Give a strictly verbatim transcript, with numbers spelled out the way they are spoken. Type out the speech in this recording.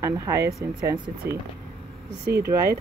and highest intensity. You see it, right?